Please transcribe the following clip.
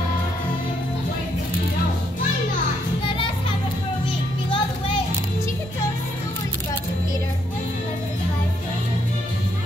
Wait, no. Why not? Let us have her for a week below the waves. She could tell us stories about you, Peter. What's